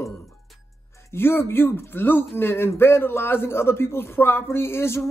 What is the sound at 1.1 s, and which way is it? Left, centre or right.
Speech, left.